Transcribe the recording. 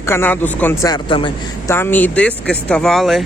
Канаду з концертами. Там її диски ставали.